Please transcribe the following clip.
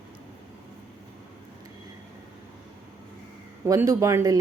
ಒಂದು ಬಾಣಲೆ.